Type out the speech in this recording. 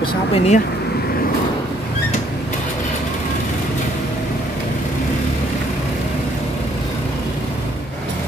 Siapa ini ya?